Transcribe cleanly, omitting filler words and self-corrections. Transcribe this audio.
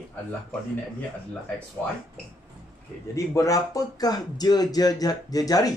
Adalah koordinatnya adalah XY. Okey, jadi berapakah jejari?